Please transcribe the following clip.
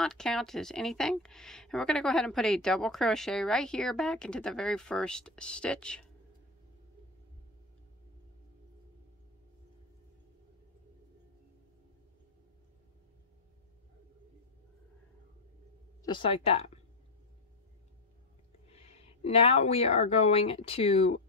Not count as anything. And we're going to go ahead and put a double crochet right here back into the very first stitch. Just like that. Now we are going to